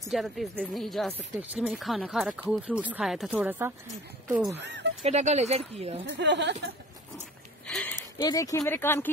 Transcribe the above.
ज्यादा तेज तेज नहीं जा सकते। एक्चुअली मैंने खाना खा रखा हुआ, फ्रूट्स खाया था थोड़ा सा, तो केडा गले झड़की है। ये देखिए मेरे कान की।